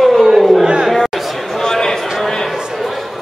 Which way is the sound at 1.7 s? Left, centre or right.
Centre.